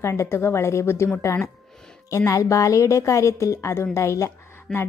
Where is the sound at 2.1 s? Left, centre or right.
Left.